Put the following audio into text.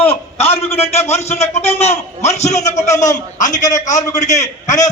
కార్మికుడు అంటే మనుషుల కుటుంబం, మనుషులున్న కుటుంబం. అందుకనే కార్మికుడికి కనీస